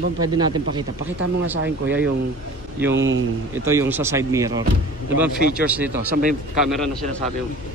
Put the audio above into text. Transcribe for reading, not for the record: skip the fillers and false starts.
Pwede natin pakita. Pakita mo nga sa akin, kuya, yung ito yung sa side mirror. Ano ba features nito? Saan ba yung camera na sinasabi mo?